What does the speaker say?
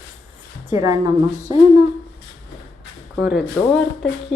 Стиральна машина, коридор такий.